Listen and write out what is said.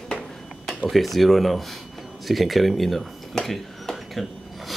Okay, 0 now. So you can carry him in now. Okay, can.